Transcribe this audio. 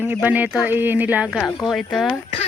Yung iba nito, inilaga ko ito.